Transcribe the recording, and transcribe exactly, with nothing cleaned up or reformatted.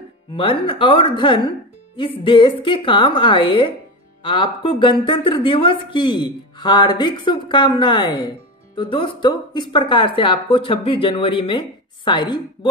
मन और धन इस देश के काम आए, आपको गणतंत्र दिवस की हार्दिक शुभकामनाएं। तो दोस्तों, इस प्रकार से आपको छब्बीस जनवरी में शायरी।